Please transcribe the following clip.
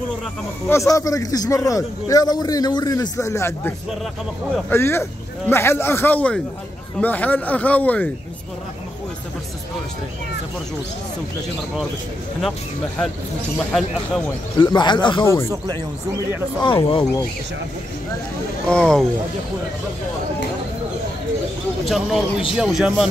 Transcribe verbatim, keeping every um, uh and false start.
الرقم أخويا. وصافي راه قلت جوج مرات. يلا ورينا ورينا السلعة اللي عندك. بالنسبة للرقم أخويا. اييه محل اخوين، محل اخوين. بالنسبة للرقم أخويا صفر ستة سبعة وعشرين صفر جوج ستة وثلاثين أربعة وأربعين. حنا محل سميتو محل اخوين. محل اخوين. سوق العيون، زوميلي على سوق العيون. آه آه آه حتى النرويجيه وجمال.